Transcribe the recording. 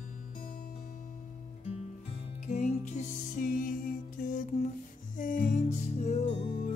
Can't you see that my veins slow?